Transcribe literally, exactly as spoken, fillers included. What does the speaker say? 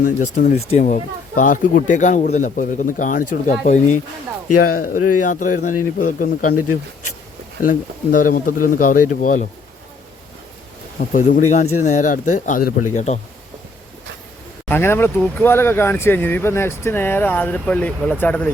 Just ഒന്ന് visit ചെയ്യാൻ പോകാം. പാർക്ക് കുട്ടിയേക്കാണ് കൂടുതൽ. അപ്പോൾ ഇവർക്കൊന്ന് കാണിച്ചു കൊടുക്കുക. അപ്പോൾ ഇനി ഈ ഒരു യാത്ര വരുന്നാൽ ഇനിയിപ്പോൾ ഇതൊക്കെ ഒന്ന് കണ്ടിട്ട് എല്ലാം എന്താ പറയുക, മൊത്തത്തിലൊന്ന് കവർ ചെയ്തിട്ട് പോകാമല്ലോ. അപ്പോൾ ഇതും കൂടി കാണിച്ചിട്ട് നേരെ അടുത്ത് ആതിരപ്പള്ളി കേട്ടോ. അങ്ങനെ നമ്മൾ തൂക്കുപാലൊക്കെ കാണിച്ചു കഴിഞ്ഞു. ഇനിയിപ്പോൾ നെക്സ്റ്റ് നേരെ ആതിരപ്പള്ളി വെള്ളച്ചാട്ടത്തിലേക്ക്.